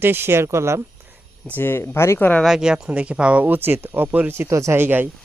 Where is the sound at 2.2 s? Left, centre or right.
Left.